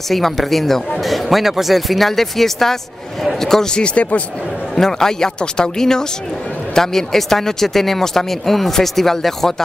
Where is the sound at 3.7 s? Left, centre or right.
Left.